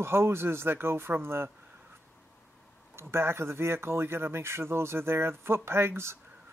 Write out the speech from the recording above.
Hoses that go from the back of the vehicle, you got to make sure those are there. The foot pegs.